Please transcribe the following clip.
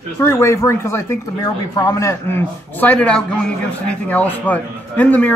3 Wavering, because I think the mirror will be prominent and sided out going against anything else, but in the mirror